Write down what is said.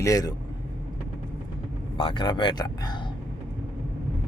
Pileru, Bhakarapeta.